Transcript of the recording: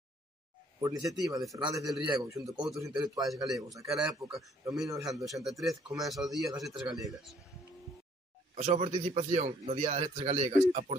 Por iniciativa de Fernández del Riego xunto con outros intelectuais galegos daquela época, no 1963 comeza o Día das Letras Galegas. A súa participación no Día das Letras Galegas.